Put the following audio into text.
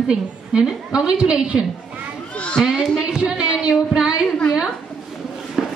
Dancing, है ना? Congratulations. And your prize here.